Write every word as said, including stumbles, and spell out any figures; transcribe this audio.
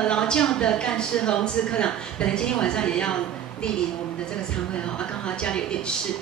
劳教的干事何荣志科长，本来今天晚上也要莅临我们的这个餐会哈，啊，刚好家里有点事。